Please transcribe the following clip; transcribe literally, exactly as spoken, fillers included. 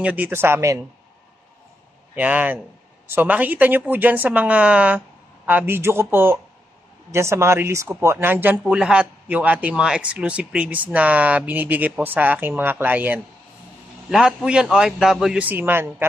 Nyo dito sa amin. Yan. So makikita nyo po dyan sa mga uh, video ko po, dyan sa mga release ko po, nandyan po lahat yung ating mga exclusive freebies na binibigay po sa aking mga client. Lahat po yan O F W seaman.